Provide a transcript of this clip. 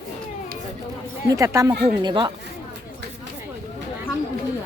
มีแต่ตำมะคุงนี่บ่ พังเถื่อ